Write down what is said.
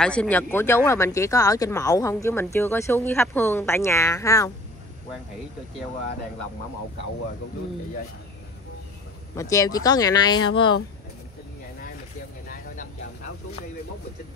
Sinh nhật của chú là mình chỉ có ở trên mộ không, chứ mình chưa có xuống dưới thắp hương tại nhà ha không? Quan hỷ cho treo đèn lồng ở mộ cậu rồi cô chú chị ơi. Mà treo chỉ có ngày nay thôi phải không? Mình xin ngày nay, mình treo ngày nay thôi, 5 giờ mình tháo xuống đi, mai mốt mình xin.